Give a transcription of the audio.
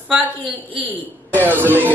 Fucking eat.